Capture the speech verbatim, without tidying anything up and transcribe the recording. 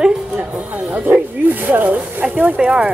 No, I don't know. They're huge though. I feel like they are.